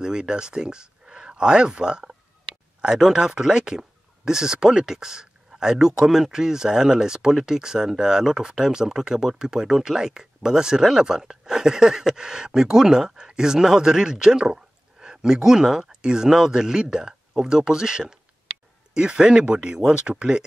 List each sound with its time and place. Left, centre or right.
0.0 s speech: centre